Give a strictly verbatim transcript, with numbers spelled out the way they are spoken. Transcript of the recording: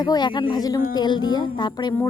দেখো, এখন ভাজিলুম তেল দিয়ে, তারপরে মোর।